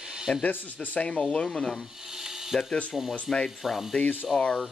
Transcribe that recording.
And this is the same aluminum that this one was made from. These are